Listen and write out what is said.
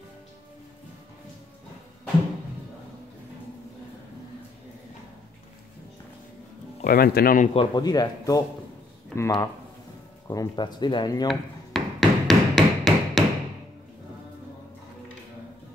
Ovviamente non un colpo diretto, ma con un pezzo di legno.